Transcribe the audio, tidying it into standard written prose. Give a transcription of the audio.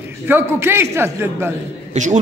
És akkor késztet lett bele. És.